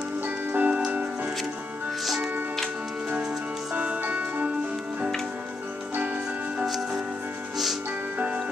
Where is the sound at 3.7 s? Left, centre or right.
Right.